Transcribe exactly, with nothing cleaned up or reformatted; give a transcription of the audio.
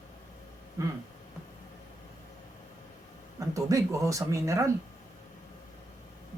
Hmm. Ang tubig, uhaw sa mineral.